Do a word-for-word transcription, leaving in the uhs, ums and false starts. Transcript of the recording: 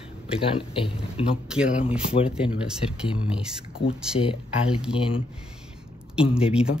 Oigan, eh, no quiero hablar muy fuerte, no voy a hacer que me escuche alguien indebido.